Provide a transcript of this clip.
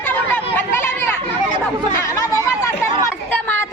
బతకలేము ఇక. మా మొగలు చస్తారు. వస్తే.